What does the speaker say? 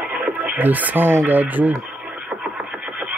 The song I drew.